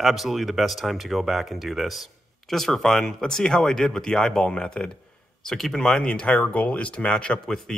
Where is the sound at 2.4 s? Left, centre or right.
Centre.